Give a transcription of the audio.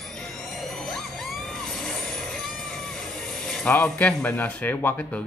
Rồi ok, mình sẽ qua cái tựa.